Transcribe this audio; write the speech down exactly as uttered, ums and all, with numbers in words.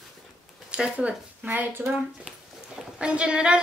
Stai să văd, mai are ceva? În general,